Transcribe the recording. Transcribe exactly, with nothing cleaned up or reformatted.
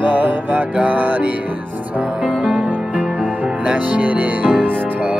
Love I got is tough. And that shit is tough.